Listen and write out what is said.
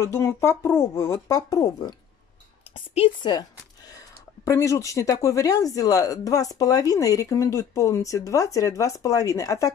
Думаю, попробую, вот попробую. Спицы, промежуточный такой вариант взяла, 2,5, рекомендуют полницы 2-2,5. А так